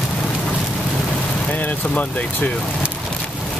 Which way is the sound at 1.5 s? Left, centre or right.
Left.